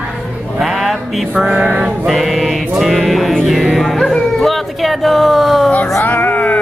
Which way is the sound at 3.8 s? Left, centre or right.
Centre.